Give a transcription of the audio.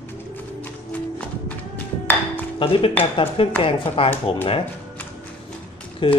ตอนนี้เป็นการตำเครื่องแกงสไตล์ผมนะ คือ